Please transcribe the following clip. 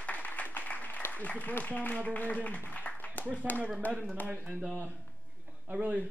It's the first time I ever heard him, first time I ever met him tonight, and I really